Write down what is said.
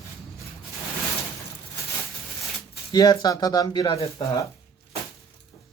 Diğer çantadan bir adet daha.